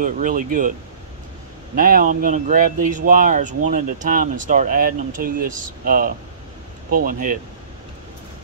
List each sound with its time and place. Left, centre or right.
0.0 s speech: right
1.8 s speech: right